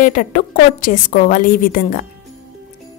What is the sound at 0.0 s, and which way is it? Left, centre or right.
A woman's voice, left.